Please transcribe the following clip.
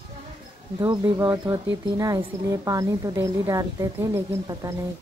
धूप भी बहुत होती थी ना, इसलिए पानी तो डेली डालते थे, लेकिन पता नहीं।